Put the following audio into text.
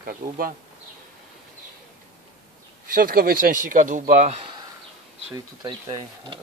Kadłuba. W środkowej części kadłuba, czyli tutaj tej,